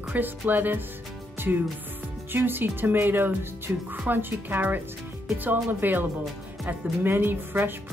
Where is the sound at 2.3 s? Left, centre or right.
Right.